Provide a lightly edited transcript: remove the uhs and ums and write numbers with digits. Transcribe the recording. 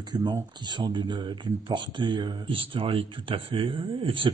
Documents qui sont d'une portée historique tout à fait exceptionnelle.